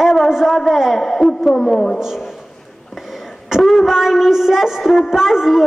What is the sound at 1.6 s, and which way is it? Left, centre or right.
Speech, centre.